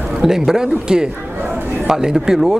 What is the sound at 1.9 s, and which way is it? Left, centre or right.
Speech, centre.